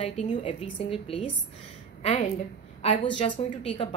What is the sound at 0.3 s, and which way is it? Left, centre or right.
A woman's voice, left.